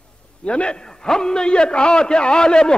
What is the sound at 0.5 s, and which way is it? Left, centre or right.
Speech, left.